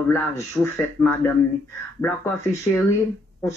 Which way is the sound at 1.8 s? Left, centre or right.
Centre.